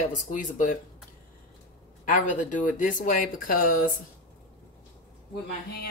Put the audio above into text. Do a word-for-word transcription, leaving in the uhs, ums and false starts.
Have a squeezer, but I rather do it this way because with my hand.